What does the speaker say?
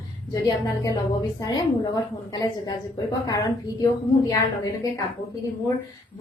যদি আপোনালোকে ল'ব বিচাৰে, মোৰ লগত সোনকালে যোগাযোগ কৰিব, কাৰণ ভিডিঅ'সমূহ দিয়াৰ লগে লগে কাপোৰখিনি মোৰ।